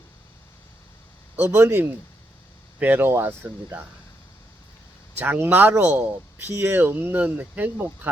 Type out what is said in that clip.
어머님 뵈러 왔습니다. 장마로 피해 없는 행복한.